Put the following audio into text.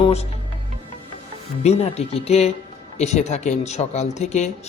বিনা টিকিটে এসে থাকেন সকাল থেকে।